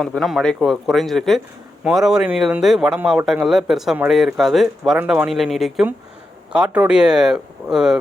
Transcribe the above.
வந்து பார்த்திங்கன்னா மழை குறைஞ்சிருக்கு. மோரோவர் இன்னிலிருந்து வட மாவட்டங்களில் பெருசாக மழை இருக்காது. வறண்ட வானிலை நீடிக்கும். காற்றுடைய.